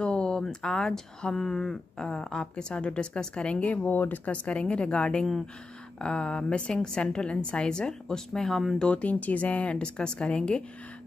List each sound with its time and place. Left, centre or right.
0.0 s speech: centre; by 4.2 s left
4.3 s speech: left; by 8.8 s centre
8.8 s speech: left